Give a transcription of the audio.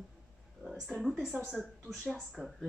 strănute sau să tușească.